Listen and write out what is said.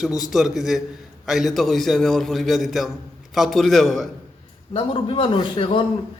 বুঝতো আর কি যে আইলে তো কইছে আমি আমার ফুরি বিয়া দিতাম, ফাত পরি দেয় বাবা। না, মুরব্বী মানুষ এখন।